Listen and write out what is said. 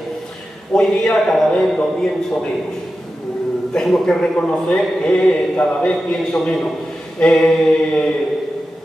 Hoy día cada vez lo pienso menos. Tengo que reconocer que cada vez pienso menos.